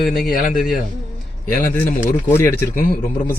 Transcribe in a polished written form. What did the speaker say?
இன்னைக்கு 7ஆம் தேதியா? 7ஆம் தேதி நம்ம 1 கோடி அடிச்சிருக்கோம். ரொம்ப ரொம்ப.